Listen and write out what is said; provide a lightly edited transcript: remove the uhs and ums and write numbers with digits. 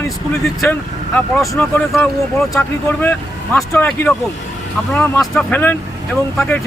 স্কুলে দিচ্ছেন, পড়াশোনা করে তারা ও বড় চাকরি করবে। মাছটাও একই রকম, আপনারা মাছটা ফেলেন এবং তাকে।